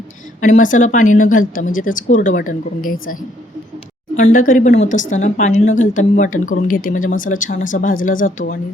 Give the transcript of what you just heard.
आणि मसाला पाणी न घालता म्हणजे त्याचं कोरडं वाटण करून घ्यायचं आहे. अंडा करी बनवत असताना पाणी न घालता मी वाटण करून घेते, म्हणजे मसाला छान असा भाजला जातो आणि.